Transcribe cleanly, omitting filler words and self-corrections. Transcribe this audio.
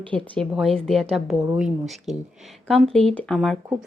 ক্ষেত্রে ভয়েস দেওয়াটা বড়ই মুশকিল। কমপ্লিট। আমার খুব।